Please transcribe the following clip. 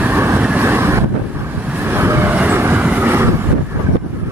(no speech)